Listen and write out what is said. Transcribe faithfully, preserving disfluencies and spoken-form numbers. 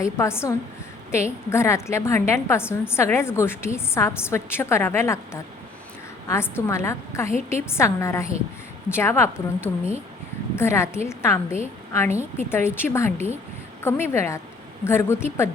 पासून ते घरातल्या भांड्यांपासून सगळ्याच गोष्टी साफ स्वच्छ कराव्या लागतात. आज तुम्हाला काही टिप्स सांगणार आहे, ज्या वापरून तुम्ही घरातील तांबे आणि पितळेची भांडी कमी वेळात घरगुती पद्धत.